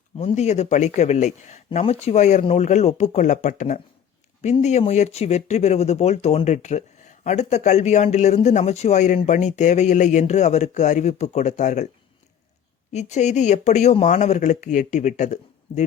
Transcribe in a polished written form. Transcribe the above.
முந்தியது பலிக்கவில்லை. நமச்சிவாயர் நூல்கள் ஒப்புக்கொள்ளப்பட்டன. பிந்திய முயற்சி வெற்றி பெறுவது போல் தோன்றிற்று. அடுத்த கல்வியாண்டிலிருந்து நமச்சிவாயரின் பணி தேவையில்லை என்று அவருக்கு அறிவிப்பு கொடுத்தார்கள். இச்செய்தி எப்படியோ மாணவர்களுக்கு எட்டிவிட்டது.